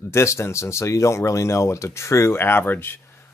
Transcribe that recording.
distance, and so you don't really know what the true average